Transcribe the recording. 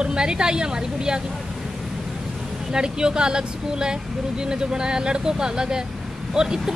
और मेरिट आई है हमारी गुड़िया की। लड़कियों का अलग स्कूल है, गुरुजी ने जो बनाया, लड़कों का अलग है। और इतना।